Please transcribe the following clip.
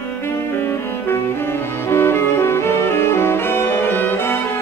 (no speech)